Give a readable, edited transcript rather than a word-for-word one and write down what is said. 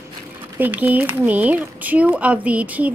They gave me two of the tea